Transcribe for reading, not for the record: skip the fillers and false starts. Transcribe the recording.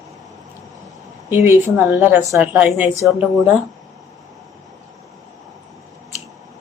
ഈ ബീഫ് നല്ല രസമാട്ടോ ഈ നെയ്ച്ചോറിന്റെ കൂടെ.